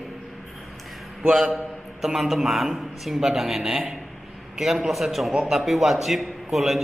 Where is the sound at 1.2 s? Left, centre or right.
Centre.